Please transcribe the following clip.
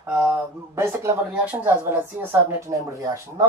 basic level reactions as well as CSIRNet named reaction. Now